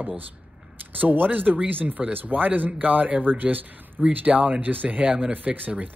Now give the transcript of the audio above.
So what is the reason for this? Why doesn't God ever just reach down and just say, hey, I'm going to fix everything?